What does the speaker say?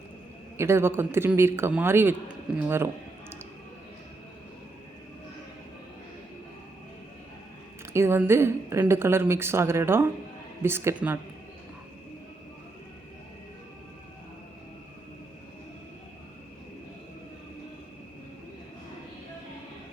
இடது பக்கம் திரும்பி இருக்க மாதிரி வரும். இது வந்து ரெண்டு கலர் மிக்ஸ் ஆகிற இடம் பிஸ்கட் not.